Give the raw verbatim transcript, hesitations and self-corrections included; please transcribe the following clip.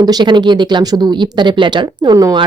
কিন্তু সেখানে গিয়ে দেখলাম শুধু ইফতারের প্ল্যাটার, অন্য আর।